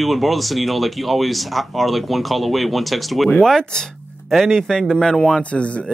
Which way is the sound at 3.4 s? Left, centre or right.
Centre.